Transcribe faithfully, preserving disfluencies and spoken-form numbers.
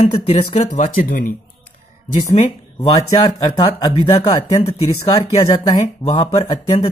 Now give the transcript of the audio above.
तिरस्कृत वाच्य ध्वनि, जिसमें वाच्यार्थ अर्थात अभिधा का अत्यंत तिरस्कार किया जाता है, वहां पर अत्यंत।